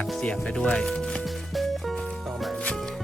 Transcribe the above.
เสียงได้ด้วย ต่อใหม่